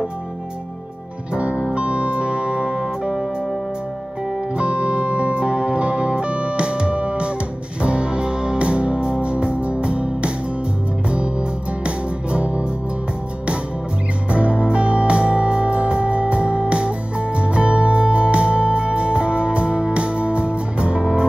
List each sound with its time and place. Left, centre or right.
1.3 s music: right
4.6 s music: right
11.8 s music: right
14.3 s music: right